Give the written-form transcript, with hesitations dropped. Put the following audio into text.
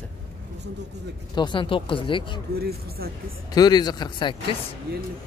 99lik. 99lik. 448. 448.